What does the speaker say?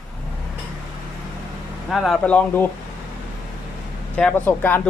นั่นแหละไปลองดู แชร์ประสบการณ์ดู